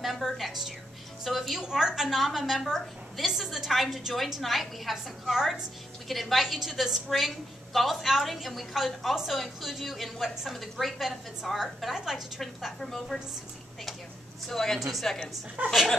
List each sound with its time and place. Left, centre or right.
0.0 s a sound: centre
1.2 s a woman's voice: centre
1.6 s a woman's voice: centre
12.4 s a woman's voice: centre
14.5 s a woman's voice: centre
15.6 s speech: right